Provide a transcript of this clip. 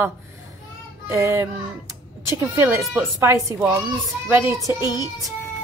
Chicken fillets, but spicy ones, ready to eat.